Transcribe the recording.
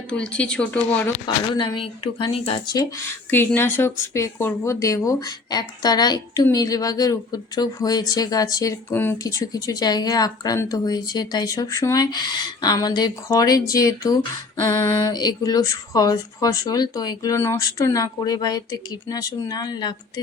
তুলছি ছোট বড়, কারণ আমি একটুখানি গাছে কীটনাশক স্প্রে করব, দেব। একতারা একটু মিলিবাগের উপদ্রব হয়েছে গাছের, কিছু কিছু জায়গায় আক্রান্ত হয়েছে। তাই সব সময় আমাদের ঘরের যেহেতু এগুলো ফসল, তো এগুলো নষ্ট না করে বা এতে কীটনাশক না লাগতে।